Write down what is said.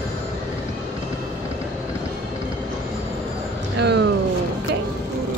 Okay.